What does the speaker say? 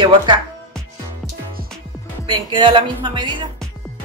Llevo acá. ¿Ven que da la misma medida?